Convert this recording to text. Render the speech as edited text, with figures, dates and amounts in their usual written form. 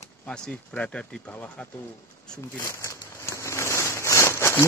Masih berada di bawah satu sumpil. Ini.